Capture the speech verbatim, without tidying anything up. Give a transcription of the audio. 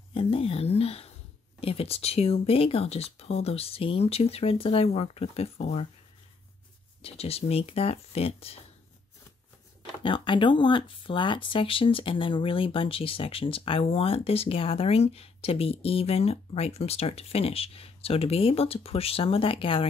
And then if it's too big, I'll just pull those same two threads that I worked with before to just make that fit. Now, I don't want flat sections and then really bunchy sections. I want this gathering to be even right from start to finish. So to be able to push some of that gathering